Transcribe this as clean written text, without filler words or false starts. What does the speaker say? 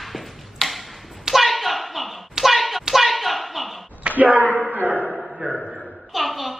Wake up, mother! Wake up! Wake up, mother! Fucker!